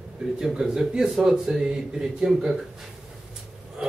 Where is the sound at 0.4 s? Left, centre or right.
Centre.